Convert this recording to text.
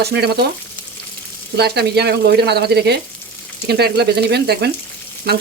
10 মিনিটের মতো চুলা আঁচটা মিডিয়াম এবং লো হিটের মাঝামাঝি রেখে চিকেন প্যাকেটগুলো ভেজে নেবেন। দেখবেন মাংস।